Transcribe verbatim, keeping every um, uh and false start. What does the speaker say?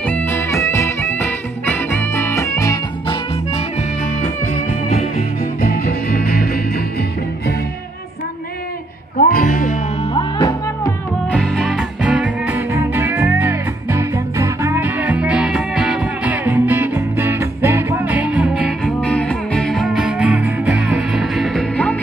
Rasane kaya mangan lawuh sate. Senajan saanane sing penting ro kowe.